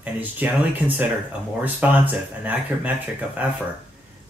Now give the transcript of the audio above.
And is generally considered a more responsive and accurate metric of effort.